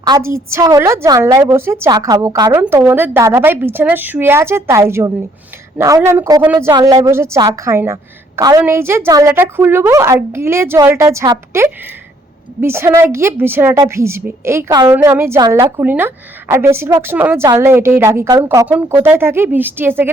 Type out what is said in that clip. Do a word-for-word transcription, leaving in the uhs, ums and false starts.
আজ ইচ্ছা হলো জানলায় বসে চা খাবো, কারণ তোমাদের দাদাভাই বিছানায় শুয়ে আছে তাই জন্যে। না হলে আমি কখনো জানলায় বসে চা খাই না, কারণ এই যে জানলাটা খুলবো আর গিলে জলটা ঝাপটে বিছানায় গিয়ে বিছানাটা ভিজবে, এই কারণে আমি জানলা খুলি না। আর বেশিরভাগ সময় আমার জানলা এটাই রাখি, কারণ কখন কোথায় থাকি বৃষ্টি এসে গেলে।